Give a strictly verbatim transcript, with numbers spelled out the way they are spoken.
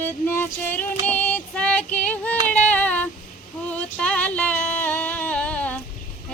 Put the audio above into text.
करुणेचा केवडा होता लळा.